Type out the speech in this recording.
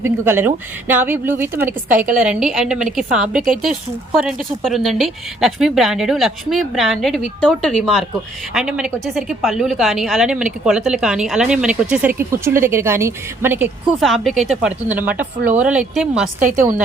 Pink colour, navy blue with మనకి sky colour అండి. And మనకి ఫ్యాబ్రిక్ అయితే సూపర్ అంటే సూపర్ ఉందండి. Lakshmi branded, Lakshmi branded without remark. And మనకి వచ్చేసరికి పళ్ళులు కానీ, అలానే మనకి కొలతలు కానీ, అలానే మనకి వచ్చేసరికి కుచ్చుళ్ళ దగ్గర కానీ మనకి ఎక్కువ ఫ్యాబ్రిక్ అయితే పడుతుంది అనమాట. ఫ్లోరల్ అయితే మస్త్ అయితే ఉందండి.